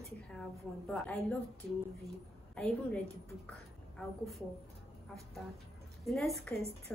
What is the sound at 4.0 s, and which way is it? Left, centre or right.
Speech, centre.